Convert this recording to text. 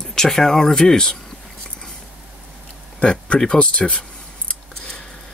Check out our reviews. They're pretty positive.